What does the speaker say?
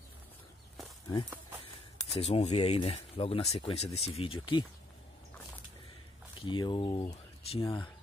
Né? Vocês vão ver aí, né? Logo na sequência desse vídeo aqui, que eu tinha